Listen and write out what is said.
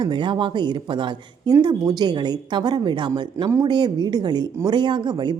விழாவாக இருப்பதால் இந்த பூஜைகளை தவறவிடாமல் நம்முடைய வீடுகளில் முறையாக.